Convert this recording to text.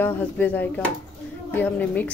हस्बे ज़ायका। ये हमने मिक्स।